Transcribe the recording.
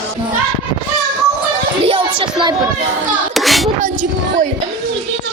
Да я вообще снайпер. Богданчик, ой.